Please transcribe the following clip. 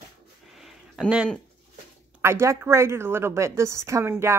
And then I decorated a little bit. This is coming down.